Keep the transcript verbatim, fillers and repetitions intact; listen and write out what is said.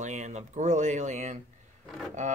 Alien, the Gorilla Alien. Uh,